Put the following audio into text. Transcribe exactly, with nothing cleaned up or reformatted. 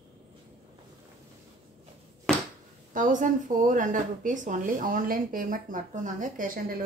Thousand four hundred rupees only. Online payment மட்டும்தாங்க, cash on delivery.